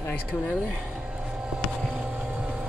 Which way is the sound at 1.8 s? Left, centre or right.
Centre.